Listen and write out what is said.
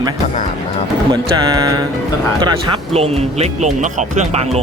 ไหม ขนาดนะครับ เหมือนจะ กระชับลงเล็กลงแล้วขอบเครื่องบางลง.